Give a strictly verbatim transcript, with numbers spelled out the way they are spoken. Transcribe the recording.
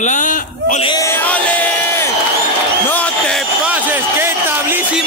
¡Ole, ole! ¡No te pases! ¡Qué tablísima!